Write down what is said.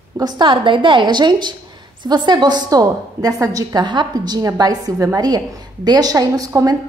Gostaram da ideia, gente? Se você gostou dessa dica rapidinha by Silvia Maria, deixa aí nos comentários.